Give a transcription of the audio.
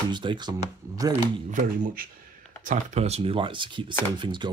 Tuesday, because I'm very, very much type of person who likes to keep the same things going.